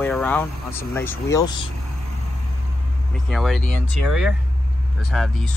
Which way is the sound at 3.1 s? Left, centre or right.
Centre.